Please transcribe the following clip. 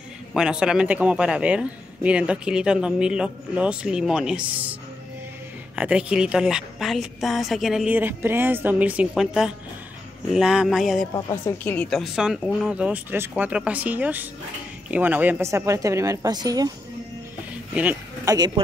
Bueno, solamente como para ver. Miren, 2 kilitos en 2000 los limones. A 3 kilitos las paltas aquí en el Líder Express. 2050 la malla de papas el kilito. Son 1, 2, 3, 4 pasillos. Y bueno, voy a empezar por este primer pasillo. Miren, aquí hay